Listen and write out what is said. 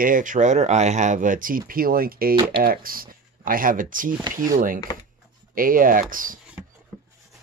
AX router. I have a TP-Link AX. I have a TP-Link AX.